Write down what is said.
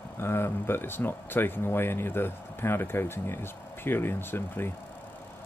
But it's not taking away any of the powder coating. It is purely and simply